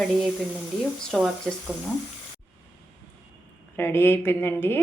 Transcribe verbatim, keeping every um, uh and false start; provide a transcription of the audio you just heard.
Ready అయిపోయిందండి. Stove off చేసుకుందాం. Ready అయిపోయిందండి.